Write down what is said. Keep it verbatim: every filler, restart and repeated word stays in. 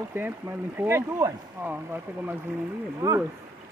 O tempo, mas limpou. Peguei duas. Ó, agora pegou mais uma ali, duas.